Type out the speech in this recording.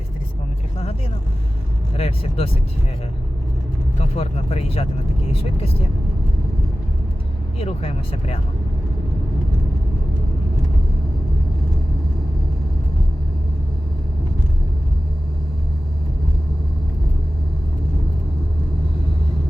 30 км на годину. Рельси досить комфортно переїжджати на такій швидкості. І рухаємося прямо.